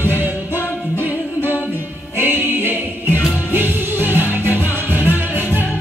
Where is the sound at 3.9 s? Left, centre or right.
Left.